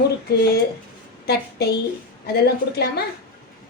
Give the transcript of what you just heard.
முறுக்கு, தட்டை அதெல்லாம் கொடுக்கலாமா?